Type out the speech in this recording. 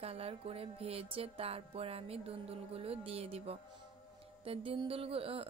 Colour করে ভেজে তারপর আমি দুন্দুলগুলো দিয়ে দিব। তো দুন্দুলগুলো।